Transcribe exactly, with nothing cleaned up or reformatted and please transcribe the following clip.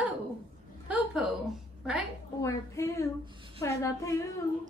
Poo. Poo poo, right? Or poo. For the poo.